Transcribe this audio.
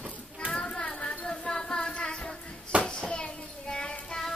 然后妈妈就抱抱他说：“谢谢你来到。”